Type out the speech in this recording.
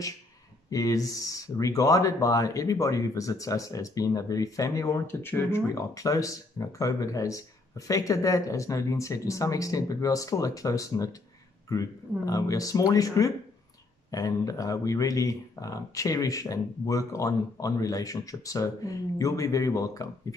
Is regarded by everybody who visits us as being a very family-oriented church. We are close. You know, COVID has affected that, as Noeleen said, to some extent, but we are still a close-knit group. We are a smallish group, and we really cherish and work on relationships. So you'll be very welcome. If